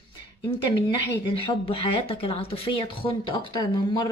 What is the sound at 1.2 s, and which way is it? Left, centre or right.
Speech, left.